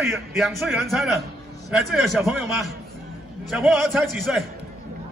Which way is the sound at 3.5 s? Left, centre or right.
Centre.